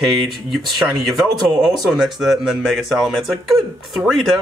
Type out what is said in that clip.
Page, Shiny Yveltal also next to that, and then Mega Salamence. A good 3 down.